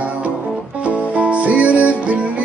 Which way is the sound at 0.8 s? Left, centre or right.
Right.